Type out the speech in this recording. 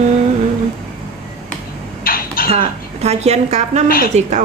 ม ถ้าเขียนกลับนะมันก็สิ